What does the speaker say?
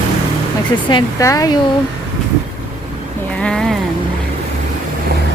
Magsisend tayo. Ayan.